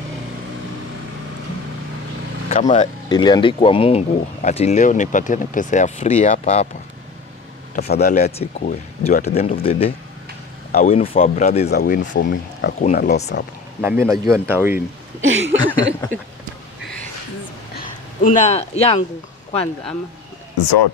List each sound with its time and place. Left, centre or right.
2.5 s speech: left
7.7 s speech: left
13.7 s speech: centre
15.2 s a sound: right
17.7 s speech: left